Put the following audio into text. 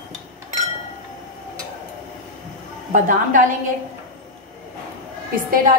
बादाम डालेंगे, पिस्ते डालेंगे।